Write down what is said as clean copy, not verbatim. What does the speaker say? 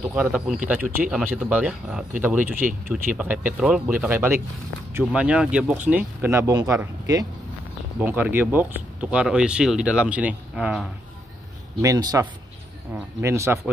Tukar ataupun kita cuci, masih tebal ya. Kita boleh cuci pakai petrol, boleh pakai balik. Cumanya gearbox ni kena bongkar, okey. Bongkar gearbox, tukar oil seal di dalam sini. Main shaft. Main shaft.